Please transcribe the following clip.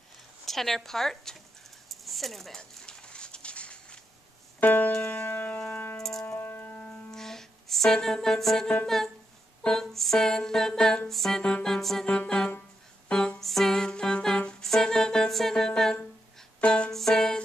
Tenor part, Sinnerman. Cinnamon, cinnamon, oh cinnamon, cinnamon, cinnamon, oh cinnamon, cinnamon, cinnamon, oh cinnamon.